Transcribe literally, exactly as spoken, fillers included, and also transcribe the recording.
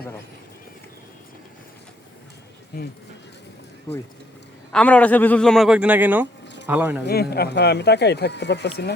হুম। কই আমরা ওটা সেলফি তুললাম না কয়েকদিন আগে, নো ভালো হয় না। আমি তাকাই থাকতে পারতাছি না।